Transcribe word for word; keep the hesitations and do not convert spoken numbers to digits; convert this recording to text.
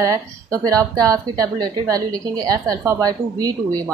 है तो फिर आप क्या आपकी टेबुलेटेड वैल्यू लिखेंगे F alpha by two V two V।